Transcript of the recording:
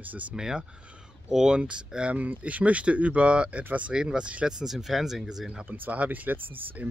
Es ist mehr. Und ich möchte über etwas reden, was ich letztens im Fernsehen gesehen habe. Und zwar habe ich letztens im